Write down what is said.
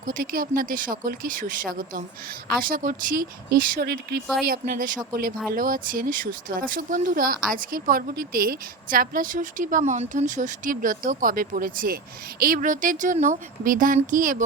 থেকে আপনাদের সকলকে সুস্বাগতম। আশা করছি ঈশ্বরের কৃপায় আপনারা সকলে ভালো আছেন, সুস্থ আছেন। দর্শক বন্ধুরা, আজকের পর্বটিতে চাপলা ষষ্ঠী বা মন্থন ষষ্ঠী ব্রত কবে পড়েছে, এই ব্রতের জন্য বিধান কি এবং